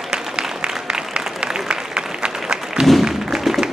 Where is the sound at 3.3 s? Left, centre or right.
Centre.